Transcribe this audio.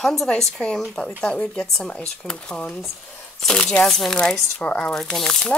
Tons of ice cream, but we thought we'd get some ice cream cones, some jasmine rice for our dinner tonight.